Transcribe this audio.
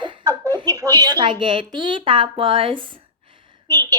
Spaghetti po yun. Spaghetti, tapos Chicken.